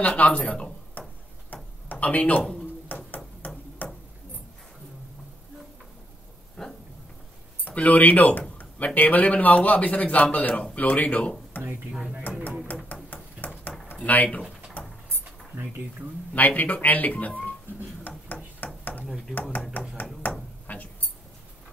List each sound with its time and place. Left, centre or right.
0.0 s speech: left
1.5 s a sound: left
3.8 s tick-tock: left
6.6 s dog: centre
7.6 s speech: left
13.1 s a sound: left
14.0 s speech: left
14.8 s rodents: left
16.3 s speech: left
18.0 s ping: left
19.0 s speech: centre
19.7 s a sound: left